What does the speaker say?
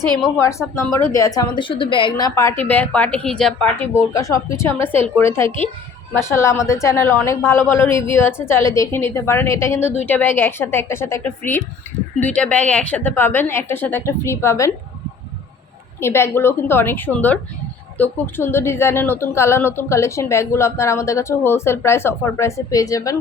Imo WhatsApp নাম্বারও দেওয়া আছে। আমাদের শুধু ব্যাগ না, party bag, party হিজাব, পার্টি বোরকা সব কিছু আমরা সেল করে থাকি। মাশাআল্লাহ, আমাদের চ্যানেলে অনেক ভালো ভালো রিভিউ আছে, চাইলে দেখে নিতে পারেন। এটা কিন্তু দুইটা ব্যাগ একসাথে, একটার সাথে একটা ফ্রি, দুইটা ব্যাগ একসাথে পাবেন, একটার সাথে একটা ফ্রি পাবেন। এই ব্যাগগুলো কিন্তু অনেক সুন্দর। তো খুব সুন্দর ডিজাইনের নতুন কালার, নতুন কালেকশন ব্যাগগুলো আপনারা আমাদের কাছে wholesale price, offer প্রাইসে পেয়ে যাবেন।